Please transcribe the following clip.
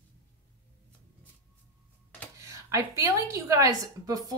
I feel like you guys, before